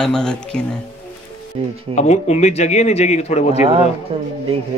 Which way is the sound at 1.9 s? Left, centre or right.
Left.